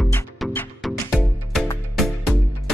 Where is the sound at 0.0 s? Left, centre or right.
Centre.